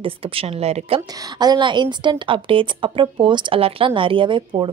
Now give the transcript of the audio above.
டிஸ்கிரிப்ஷனில் இருக்குது. அதில் நான் இன்ஸ்டன்ட் அப்டேட்ஸ் அப்புறம் போஸ்ட் அலர்ட்லாம் நிறையவே போடுவேன்.